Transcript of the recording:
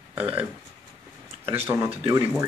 I just don't know what to do anymore,